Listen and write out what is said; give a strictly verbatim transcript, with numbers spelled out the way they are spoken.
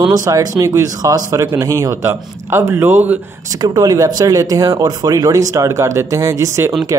दोनों साइट्स में कोई ख़ास फ़र्क नहीं होता। अब लोग स्क्रिप्ट वाली वेबसाइट लेते हैं और फौरी लोडिंग स्टार्ट कर देते हैं, जिससे उनके।